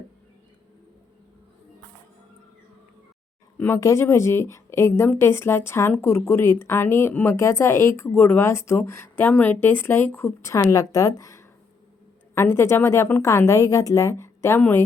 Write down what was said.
मक्याची भजी एकदम टेस्टला छान कुरकुरीत आणि मक्याचा एक गोडवा असतो, त्यामुळे टेस्टलाही खूप छान लागतात आणि त्याच्यामध्ये आपण कांदाही घातला आहे, त्यामुळे.